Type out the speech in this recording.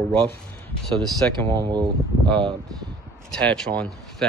Rough, so the second one will attach on.